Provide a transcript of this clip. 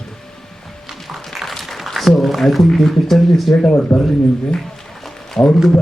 So I think ಈ ಪಿಕ್ಚರ್ಗೆ state award ಬರಲಿ ನಿಮಗೆ, ಅವ್ರಿಗೂ.